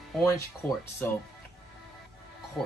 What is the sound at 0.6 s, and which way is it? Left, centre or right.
Speech, centre.